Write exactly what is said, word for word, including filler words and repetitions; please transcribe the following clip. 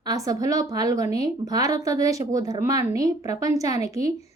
ఆ సభలో పాల్గొని భారతదేశపు ధర్మాన్ని ప్రపంచానికి.